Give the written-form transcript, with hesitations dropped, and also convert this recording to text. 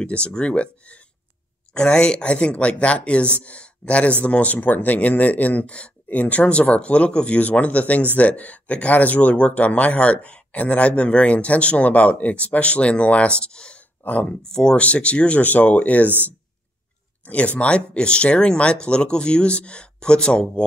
Disagree with. And I think like that is the most important thing in terms of our political views. One of the things that God has really worked on my heart and that I've been very intentional about, especially in the last 4 or 6 years or so, is if sharing my political views puts a